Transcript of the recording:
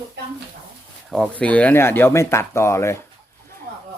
ออกสื่อแล้วเนี่ย เดี๋ยวไม่ตัดต่อเลย